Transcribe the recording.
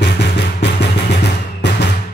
(no speech)